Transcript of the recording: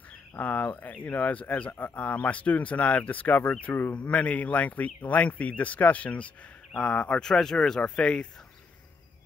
You know, as my students and I have discovered through many lengthy, lengthy discussions, our treasure is our faith.